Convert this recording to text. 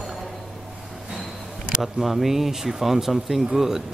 But mommy, she found something good.